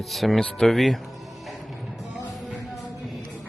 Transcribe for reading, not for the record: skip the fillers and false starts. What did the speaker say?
Це містові.